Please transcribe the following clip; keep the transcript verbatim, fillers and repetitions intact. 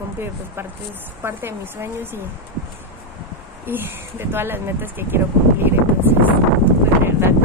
Cumplir pues parte, parte de mis sueños y, y de todas las metas que quiero cumplir. Entonces, pues de verdad.